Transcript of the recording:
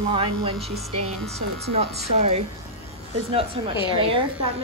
Line when she stands, so it's not so, there's not so much hair, if that